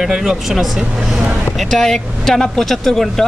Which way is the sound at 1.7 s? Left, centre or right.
Centre.